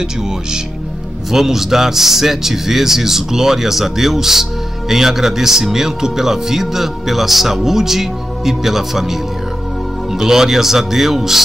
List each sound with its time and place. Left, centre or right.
1.3 s speech: centre